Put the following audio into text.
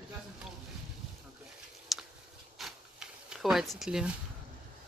Хватит ли?